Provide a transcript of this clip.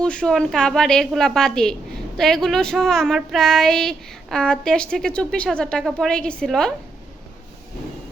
Cushion cover এগুলা বাদে। তো এগুলো সহ আমার প্রায় 23 থেকে 24 হাজার টাকা পড়ে গেছিলো।